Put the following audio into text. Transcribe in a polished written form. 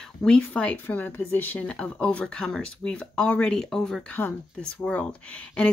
We fight from a position of overcomers. We've already overcome this world. And